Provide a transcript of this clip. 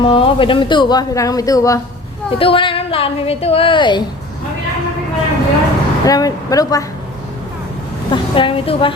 หมอไปน้ำไปตู้บ่ไปนั่งไปตู้บ่ไปตู้มานั่งน้ำลานไปตู้เอ้ย ไปนั่งไปลูกปะ ไปนั่งไปตู้ปะ